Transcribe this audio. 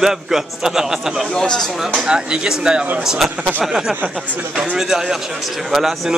D'hab quoi. Standard, standard. Leurs aussi sont là. Ah, les gays sont derrière moi aussi. Voilà. Je me mets derrière, parce que. Voilà, c'est.